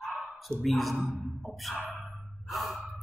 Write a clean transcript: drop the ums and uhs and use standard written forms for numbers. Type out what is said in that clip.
So B is the option.